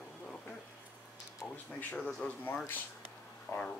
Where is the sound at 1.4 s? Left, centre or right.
Left.